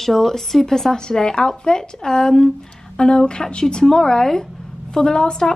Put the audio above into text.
Super Saturday outfit, and I will catch you tomorrow for the last outfit.